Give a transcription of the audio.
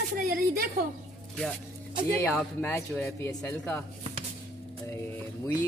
ये देखो क्या ये यहाँ पे मैच हो रहा है PSL का। मुई।